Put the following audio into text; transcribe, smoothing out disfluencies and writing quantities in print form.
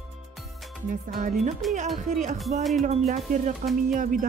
نسعى لنقل آخر أخبار العملات الرقمية.